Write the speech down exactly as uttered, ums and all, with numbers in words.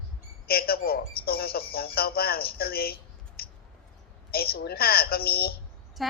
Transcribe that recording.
แกก็บอกตรงกับของเขาบ้างก็เลย ไอ้ศูนย์ห้าก็มี ใช่